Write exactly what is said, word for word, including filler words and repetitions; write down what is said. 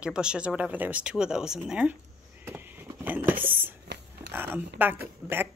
Your bushes or whatever. There was two of those in there. And this um, back, back.